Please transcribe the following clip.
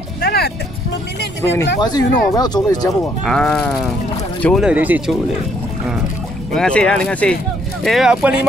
Dah lah, 10 minit. 10 minit. Why is it you know? 我要走了，加不？ Ah, chola, they say chola. Ah. Terima kasih ya, terima kasih. Eh, apa lima?